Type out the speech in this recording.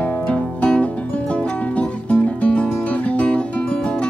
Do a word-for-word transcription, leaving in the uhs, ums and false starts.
(no speech)